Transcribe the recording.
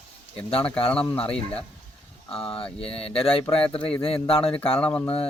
എന്താണ് കാരണമെന്നറിയില്ല. എന്റെ ഒരു അഭിപ്രായത്തിൽ ഇത് എന്താണ് ഒരു കാരണമെന്ന്.